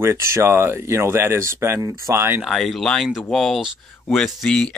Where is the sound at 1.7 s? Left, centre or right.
Right.